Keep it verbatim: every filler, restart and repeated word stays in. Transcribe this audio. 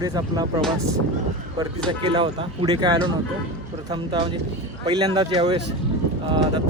आपला प्रवास परतीचा केला होता, पुढे काय आलो नव्हतो. प्रथमतः म्हणजे पहिल्यांदाच यावेळेस अं, दत्त.